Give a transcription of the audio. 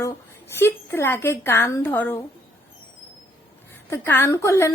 শীত লাগে গান ধরো। তো গান করলে।